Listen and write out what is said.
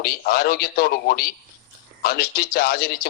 ആരോഗ്യത്തോടുകൂടി അനുഷ്ഠിച്ച് ആചരിച്ച്.